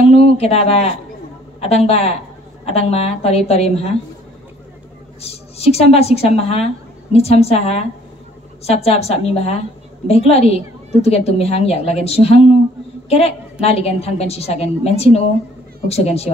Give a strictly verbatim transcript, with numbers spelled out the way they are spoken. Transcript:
Nu kedaba adangba adangma tari tari maha siksamba siksam maha nicham saha sapchap sapmi maha beklari tutugen tumihang yak lagen suhangnu kerek naligen thangben sisagen menchino huksogen.